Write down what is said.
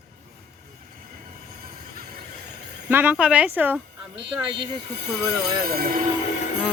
মামা কবে আইছো? আমি তো আইছি যে শুক্রবারে হয়ে গেল।